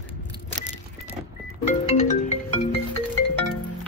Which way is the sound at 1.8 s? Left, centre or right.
Centre.